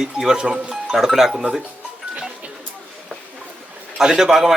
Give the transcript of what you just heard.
ഈ വർഷം നടപ്പിലാക്കുന്നത്. അതിന്റെ ഭാഗമായി.